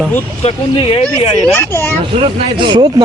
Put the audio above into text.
রোদটা কোন দিকে? এদিকে আয় না। স্রোত।